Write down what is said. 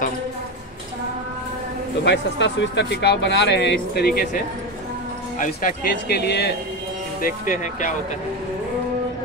हूँ। तो भाई सस्ता सुविस्ता टिकाऊ बना रहे हैं इस तरीके से। अब इसका केज के लिए देखते हैं क्या होता है।